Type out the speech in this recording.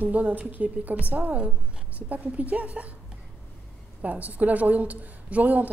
On me donne un truc qui est épais comme ça, c'est pas compliqué à faire. Enfin, sauf que là, j'oriente.